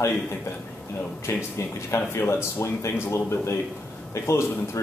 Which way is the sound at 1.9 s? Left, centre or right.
Left.